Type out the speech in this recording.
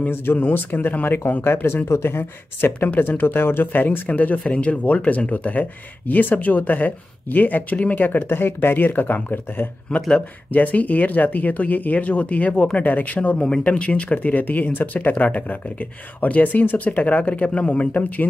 Means जो nose के अंदर हमारे कॉन्काई प्रेजेंट होते हैं, सेप्टम प्रेजेंट होता है, और जो फेरिंग्स के अंदर जो pharyngeal wall present होता है, ये सब जो होता है ये एक्चुअली में क्या करता है, एक बैरियर का काम करता है। मतलब जैसे ही एयर जाती है तो ये एयर जो होती है वो अपना डायरेक्शन और मोमेंटम चेंज करती रहती है इन सब से टकरा टकरा करके, और जैसे ही इन सब से टकरा करके अपना मोमेंटम चेंज